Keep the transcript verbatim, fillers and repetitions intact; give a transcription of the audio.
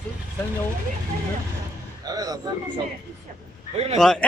Sen ne o? Evet abi. Buyurun.